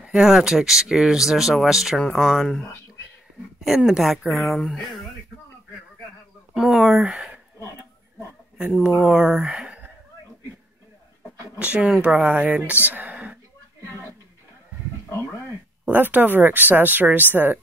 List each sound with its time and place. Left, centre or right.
0.0 s speech: centre
3.6 s speech: centre
6.5 s speech: centre
8.9 s speech: centre
11.5 s speech: centre
15.9 s speech: right